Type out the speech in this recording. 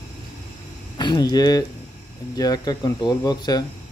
ये जैक का control box है।